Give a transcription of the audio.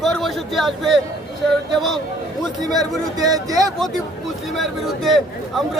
কর্মসূচি আসবে এবং মুসলিমের বিরুদ্ধে যে প্রতি মুসলিমের বিরুদ্ধে আমরা।